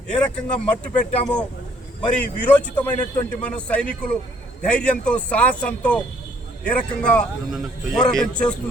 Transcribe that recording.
ఏ రకంగా మట్టు పెట్టామో, మరి వీరోచితమైనటువంటి మన సైనికులు ధైర్యంతో సాహసంతో ఏ రకంగా పోరాటం చేస్తున్నారు.